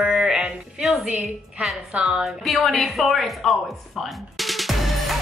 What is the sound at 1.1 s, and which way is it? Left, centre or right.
Speech, centre.